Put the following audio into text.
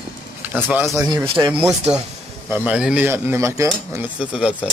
Das war alles, was ich mir bestellen musste. Weil mein Handy hat eine Macke und das ist das Ersatzteil.